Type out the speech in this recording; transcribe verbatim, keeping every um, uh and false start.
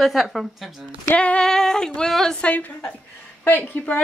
Where's that from? Simpsons. Yay! We're on the same track. Thank you, bro.